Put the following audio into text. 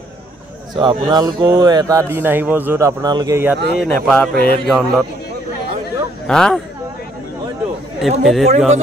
চ' আপোনালোকেও এটা দিন আহিব য'ত আপোনালোকে ইয়াত এই নেপা পেৰেড গ্ৰাউণ্ডত, হা, এই পেৰেড গ্ৰাউণ্ডত।